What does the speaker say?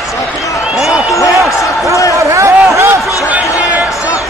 Suck it up. Suck the leg. Suck the leg. Neutral right here.